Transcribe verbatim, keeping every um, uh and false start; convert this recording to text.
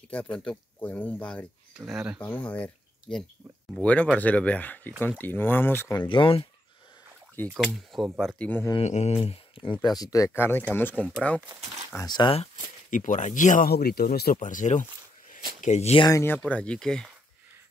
De pronto cogemos un bagre. Claro. Vamos a ver. Bien. Bueno, parceros, vea, aquí continuamos con John. Aquí com- compartimos un, un, un pedacito de carne que hemos comprado, asada. Y por allí abajo gritó nuestro parcero que ya venía por allí, que